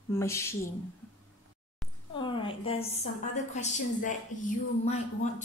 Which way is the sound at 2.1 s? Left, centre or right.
Centre.